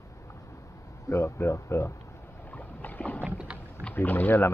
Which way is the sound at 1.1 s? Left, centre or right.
Left.